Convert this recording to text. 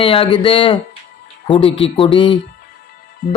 ಆಗಿದೆ, ಹುಡುಕಿ ಕೊಡಿ.